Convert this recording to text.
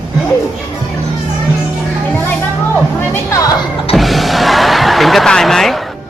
เห็นอะไรบ้างลูกทำไมไม่ตอบ เห็นกระต่ายไหม?